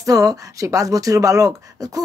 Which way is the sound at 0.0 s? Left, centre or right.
Right.